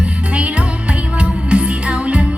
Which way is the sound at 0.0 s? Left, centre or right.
Right.